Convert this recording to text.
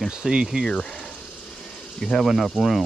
You can see here, you have enough room.